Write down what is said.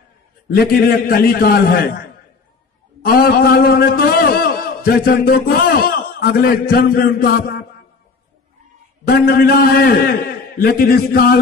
लेकिन ये कली काल है और कालों में तो जयचंदों को अगले जन्म में उनका दंड मिला है, लेकिन इस काल।